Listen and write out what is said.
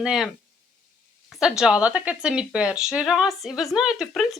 Не саджала таке, це мій перший раз. І ви знаєте, в принципі,